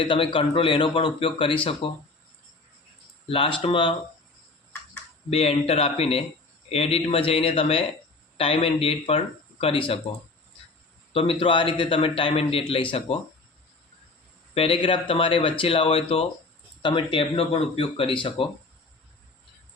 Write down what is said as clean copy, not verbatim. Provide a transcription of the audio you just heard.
તમે કંટ્રોલ એનો પણ ઉપયોગ કરી શકો. લાસ્ટમાં બે એન્ટર આપીને એડિટમાં જઈને તમે time and date પણ કરી શકો. તો મિત્રો, આ રીતે તમે time and date લઈ શકો. પેરેગ્રાફ તમારે વચ્ચે લાવવો હોય તો તમે ટેબનો પણ ઉપયોગ કરી શકો.